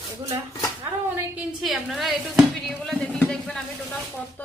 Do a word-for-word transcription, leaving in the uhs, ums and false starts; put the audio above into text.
এগুলা আরো অনেক কিনছি। আপনারা একটু ভিডিওগুলো দেখলে দেখবেন আমি টোটাল কত।